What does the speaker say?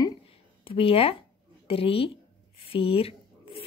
2, 3, 4,